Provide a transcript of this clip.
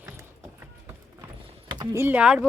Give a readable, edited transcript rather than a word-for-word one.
ಇಲ್ಲಿ ಆಡ್ಬೋದು.